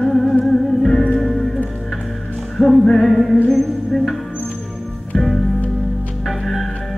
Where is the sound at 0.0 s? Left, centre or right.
Centre.